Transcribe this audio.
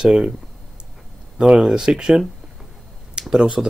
To not only the section, but also the